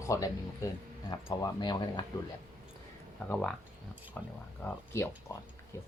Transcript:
ขอแรมมีมาเกินนะครับ เพราะว่าไม่งั้นมันก็จะงัดโดนแรม แล้วก็วางนะครับก่อนจะวางก็เกี่ยวก่อนเกี่ยว